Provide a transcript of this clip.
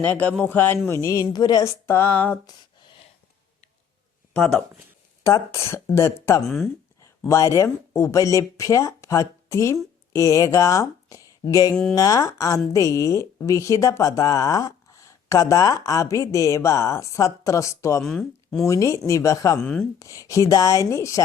ജനകമുഖാൻ മുനീൻ പുരസ്താത്. പദം. തത് ദത്തം വരം ഉപലഭ്യ ഭക്തിം ഏകാം ഗംഗാ അന്തേ വിഹിതപദാ കഥാ അപി ദേവ സത്രസ്ത്വം മുനി നിവഹം ഹിതാനി.